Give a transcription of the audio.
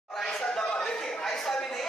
और ऐसा दबा, देखिए ऐसा भी नहीं।